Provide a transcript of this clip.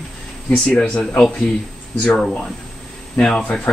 You can see there's an LP01. Now if I press